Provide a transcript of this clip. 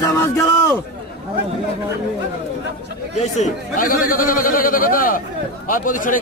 মাছ গেল।